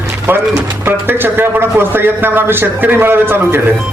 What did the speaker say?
पण प्रत्येक शेतकऱ्यापर्यंत पोहोचता येत नाही म्हणून आम्ही शेतकरी मेळावे चालू केले.